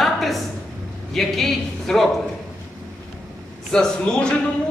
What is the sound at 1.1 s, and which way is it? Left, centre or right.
Speech, centre.